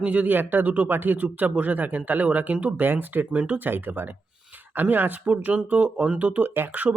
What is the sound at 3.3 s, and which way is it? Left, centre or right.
Speech, centre.